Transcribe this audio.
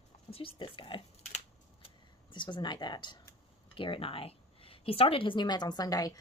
Let's use this guy. This was the night that Garrett and I, he started his new meds on Sunday.